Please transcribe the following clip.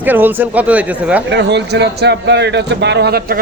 আজকের হোলসেল কত যাইতেছে ভাই? এটার হোলসেল হচ্ছে আপনার, এটা হচ্ছে 12,000 টাকা।